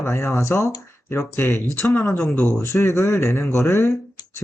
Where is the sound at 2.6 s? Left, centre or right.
Left.